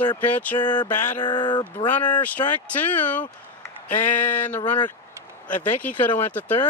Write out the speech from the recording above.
Pitcher, batter, runner, strike two. And the runner, I think he could have went to third.